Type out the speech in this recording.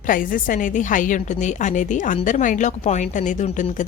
Prices అనేది high ఉంటుంది అనేది అందరి మైండ్లో ఒక పాయింట్ అనేది ఉంటుంది కదా.